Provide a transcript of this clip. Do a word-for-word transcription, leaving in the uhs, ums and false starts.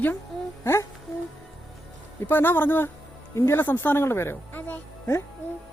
ഏ, ഇപ്പൊ എന്നാ പറഞ്ഞത്? ഇന്ത്യയിലെ സംസ്ഥാനങ്ങളുടെ പേരോ? അതെ. ഏ?